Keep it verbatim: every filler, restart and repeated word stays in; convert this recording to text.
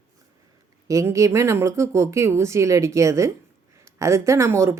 எங்கேயுமே நம்மளுக்கு கொக்கி ஊசியில் அடிக்காது. அதுக்கு தான் நம்ம ஒரு.